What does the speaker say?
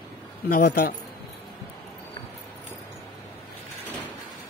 Navata.